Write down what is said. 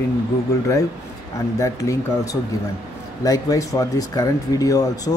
In Google Drive, and that link also given. Likewise for this current video also,